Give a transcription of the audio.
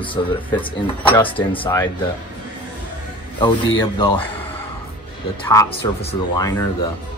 So that it fits in just inside the OD of the top surface of the liner, the